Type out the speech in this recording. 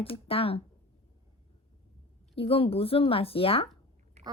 맛있다. 이건 무슨 맛이야?